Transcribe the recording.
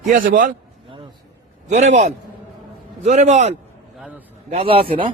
কি আছে বল? জোরে বল, জোরে বল। গাঁজা আছে না?